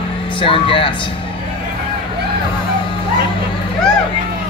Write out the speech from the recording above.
Sarin gas.